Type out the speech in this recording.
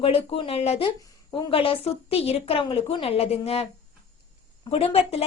உங்களுக்கும் நல்லது, உங்களை சுத்தி இருக்கிறவங்களுக்கும் நல்லதுங்க. குடும்பத்துல